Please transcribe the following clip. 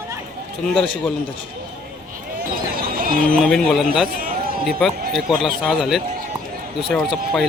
सुंदर अशी गोलंदाजी. नवीन गोलंदाज दीपक. एक ओव्हरला 6 झालेत. दुसऱ्या ओव्हरचा पहिला.